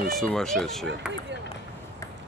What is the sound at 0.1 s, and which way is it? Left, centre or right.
Speech, centre.